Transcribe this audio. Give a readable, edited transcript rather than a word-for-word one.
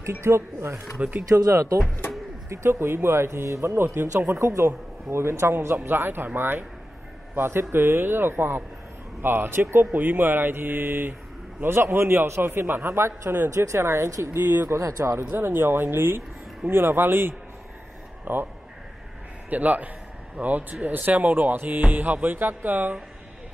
Kích thước với kích thước rất là tốt. Kích thước của i10 thì vẫn nổi tiếng trong phân khúc rồi. Ngồi bên trong rộng rãi thoải mái và thiết kế rất là khoa học. Ở chiếc cốp của i10 này thì nó rộng hơn nhiều so với phiên bản hatchback, cho nên chiếc xe này anh chị đi có thể chở được rất là nhiều hành lý cũng như là vali. Đó, tiện lợi. Đó, xe màu đỏ thì hợp với các